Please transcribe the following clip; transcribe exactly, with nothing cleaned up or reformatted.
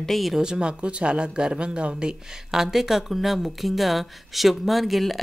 అంటే ఈరోజు మాకు చాలా గర్వంగా ఉంది. అంతేకాకుండా ముఖ్యంగా శుభ్మన్ గిల్.